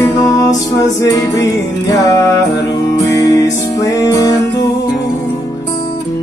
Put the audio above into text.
Nós fazei brilhar o esplendor.